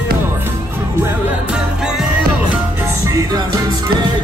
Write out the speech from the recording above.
Cruella de Vil, if she doesn't scare.